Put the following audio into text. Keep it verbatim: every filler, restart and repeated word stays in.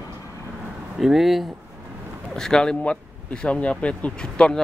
Ini sekali muat bisa mencapai tujuh ton.